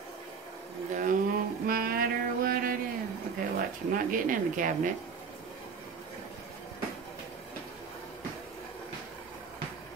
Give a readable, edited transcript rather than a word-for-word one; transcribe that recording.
Don't matter what I do. Okay, watch. I'm not getting in the cabinet.